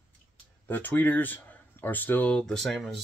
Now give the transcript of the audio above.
The tweeters are still the same as